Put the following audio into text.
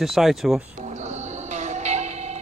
To say to us?